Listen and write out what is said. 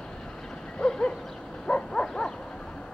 (no speech)